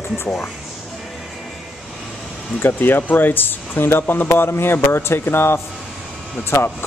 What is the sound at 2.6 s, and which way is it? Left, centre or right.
Speech, left.